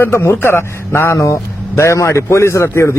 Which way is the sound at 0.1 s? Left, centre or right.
Left.